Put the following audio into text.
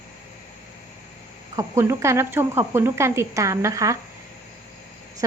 ขอบคุณทุกการรับชมขอบคุณทุกการติดตามนะคะ